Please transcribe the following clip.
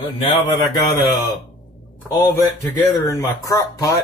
Now that I got all that together in my crock pot,